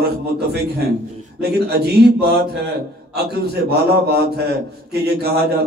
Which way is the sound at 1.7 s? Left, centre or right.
Right.